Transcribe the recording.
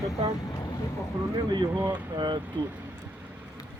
Там і похоронили його тут.